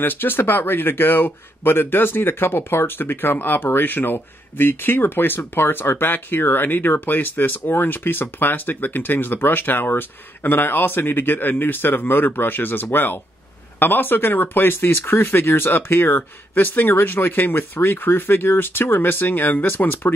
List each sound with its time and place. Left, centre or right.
0.0 s speech: left